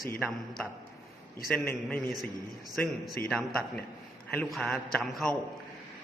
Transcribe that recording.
สีดำตัด อีกเส้นหนึ่งไม่มีสี ซึ่งสีดำตัดเนี่ยให้ลูกค้าจำเข้า